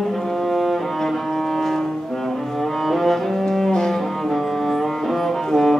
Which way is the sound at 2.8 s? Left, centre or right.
Centre.